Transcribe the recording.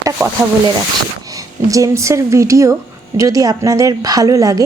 একটা কথা বলে রাখি, জেমসের ভিডিও যদি আপনাদের ভালো লাগে।